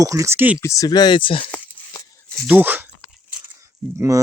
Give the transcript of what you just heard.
Дух людський, підселяється дух.